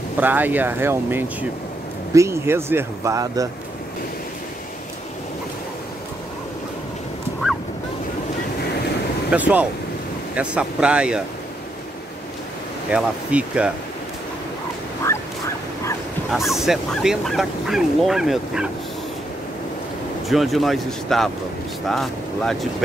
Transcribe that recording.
Praia realmente bem reservada. Pessoal, essa praia, ela fica a 70 quilômetros de onde nós estávamos, tá? Lá de